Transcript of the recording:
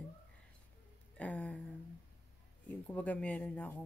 Yung kumbaga meron na akong